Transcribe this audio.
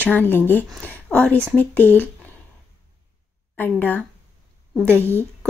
छान लेंगे और इसमें तेल, अंडा, दही।